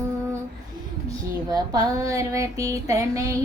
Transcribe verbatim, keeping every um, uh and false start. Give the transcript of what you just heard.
Shiva Parvati తనయు.